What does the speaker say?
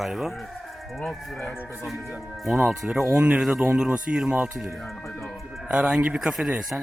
Galiba. Evet. 16 liraya şu kazandı. 16 lira, 10 lirada dondurması 26 lira. Yani bedava. Herhangi bir kafede yesen.